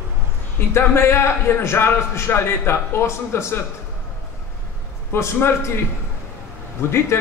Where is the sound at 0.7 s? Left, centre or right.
Left.